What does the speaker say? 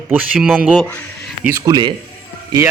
পশ্চিমবঙ্গ স্কুলে।